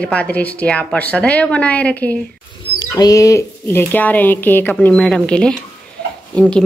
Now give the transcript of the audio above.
कृपा दृष्टि आप पर सदैव बनाए रखे। ये लेके आ रहे हैं केक अपनी मैडम के लिए। इनकी।